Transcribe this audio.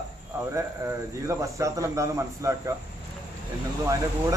അവരെ ജീവിത പശ്ചാത്തലം എന്താണെന്ന് മനസ്സിലാക്കുക എന്നുള്ളതും അതിന്റെ കൂടെ.